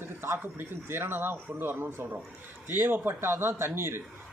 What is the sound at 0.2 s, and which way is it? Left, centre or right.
A man's voice, right.